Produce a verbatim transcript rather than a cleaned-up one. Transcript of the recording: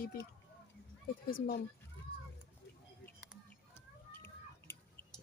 Baby with his mom.